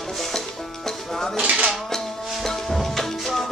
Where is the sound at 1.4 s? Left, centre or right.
Right.